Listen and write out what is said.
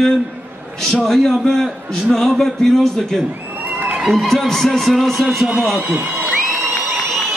Şahiya me ji niha ve pîroz dikin û tev ser sera ser çava hatin.